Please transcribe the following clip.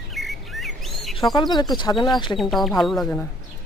সকালবেলা একটু ছাদে না আসলে কিন্তু আমার ভালো লাগে না।